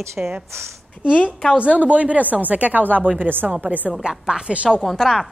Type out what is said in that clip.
E causando boa impressão. Você quer causar boa impressão, aparecer no lugar, pá, fechar o contrato?